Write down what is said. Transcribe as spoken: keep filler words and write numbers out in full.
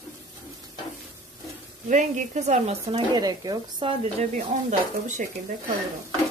Rengi kızarmasına gerek yok. Sadece bir on dakika bu şekilde kavurun.